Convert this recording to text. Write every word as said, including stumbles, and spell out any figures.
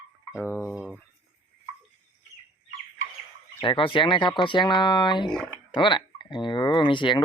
โอ้ ใส่ขอเสียงหนะครับขอเสียงหน่อยตรงนั้นน่ะโอ้มีเสียง